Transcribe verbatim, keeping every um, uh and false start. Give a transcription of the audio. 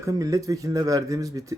Yakın milletvekiline verdiğimiz bir